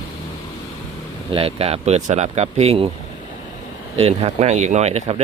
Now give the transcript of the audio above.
และก็เปิดสลับกับเพลง เอินหักนางเอกน้อยนะครับ